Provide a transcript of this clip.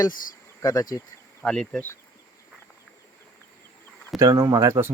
कदाचित आली तर. मित्रांनो, मगाचपासून.